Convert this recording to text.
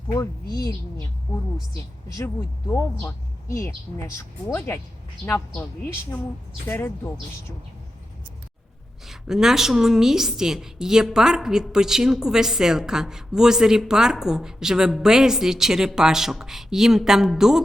Повільні у русі, живуть довго і не шкодять навколишньому середовищу. В нашому місті є парк відпочинку «Веселка». В озері парку живе безліч черепашок. Їм там добре.